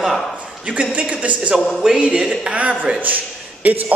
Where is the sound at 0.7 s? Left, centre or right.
Right.